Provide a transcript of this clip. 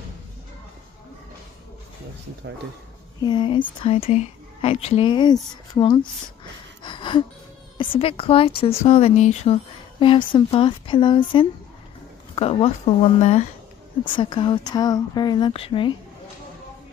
Nice and tidy. Yeah, it is tidy. Actually, it is, for once. It's a bit quieter as well than usual. We have some bath pillows in. Got a waffle one there. Looks like a hotel, very luxury.